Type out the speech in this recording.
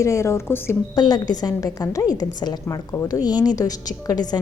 ಇರೋರ್ಗೂ ಸಿಂಪಲ್ಲಾಗಿ ಡಿಸೈನ್ ಬೇಕಂದರೆ ಇದನ್ನು ಸೆಲೆಕ್ಟ್ ಮಾಡ್ಕೋಬೋದು. ಏನಿದು ಇಷ್ಟು ಚಿಕ್ಕ ಡಿಸೈನ್.